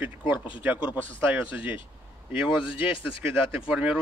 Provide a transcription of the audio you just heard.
Корпус, у тебя корпус остается здесь. И вот здесь, так сказать, да, ты формируешь.